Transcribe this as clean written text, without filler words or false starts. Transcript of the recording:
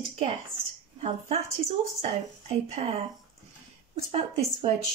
Guest. Now that is also a pair. What about this word?